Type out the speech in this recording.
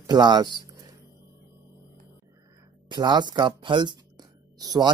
फ्लास। फ्लास का फल स्वास्थ्य।